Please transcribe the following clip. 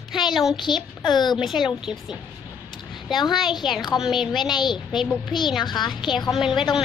ให้ลงคลิป เออ ไม่ใช่ลงคลิปสิ แล้วให้เขียนคอมเมนต์ไว้ใน Facebook พี่นะคะ เขียนคอมเมนต์ไว้ตรงไหน